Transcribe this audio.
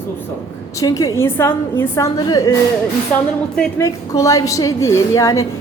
Ustalık. Çünkü insanları mutlu etmek kolay bir şey değil. Yani.